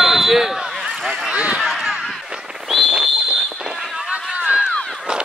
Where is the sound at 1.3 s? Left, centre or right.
Right.